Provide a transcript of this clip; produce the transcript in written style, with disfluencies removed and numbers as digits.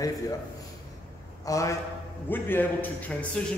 Behavior, I would be able to transition.